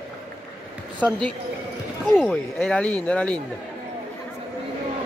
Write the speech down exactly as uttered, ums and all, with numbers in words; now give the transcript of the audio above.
Santi. Uy, era lindo, era lindo.